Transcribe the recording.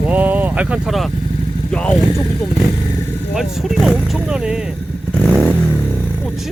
와, 알칸타라. 야, 엄청 무섭네. 아니, 소리가 엄청나네.